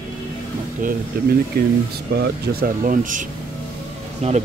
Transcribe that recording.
At the Dominican spot, just had lunch. Not a